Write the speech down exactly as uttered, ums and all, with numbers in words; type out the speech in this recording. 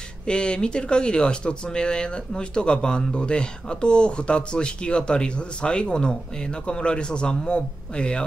えー、見てる限りはひとつめの人がバンドで、あとふたつ弾き語り、そして最後の、えー、中村梨沙さんも、えー、